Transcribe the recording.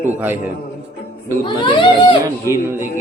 ખાય છે દૂધ માટે બનાવે ને ઘી નથી.